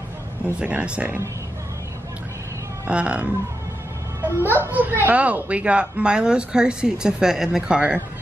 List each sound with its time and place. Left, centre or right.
0.6 s speech: centre
2.9 s speech: centre
4.2 s a child's voice: right